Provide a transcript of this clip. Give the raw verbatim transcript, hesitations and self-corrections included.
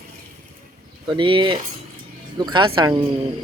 ตัวนี้ ลูกค้าสั่ง